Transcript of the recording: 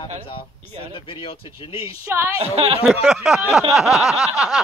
I'll send the video to Janice. Shut So we know.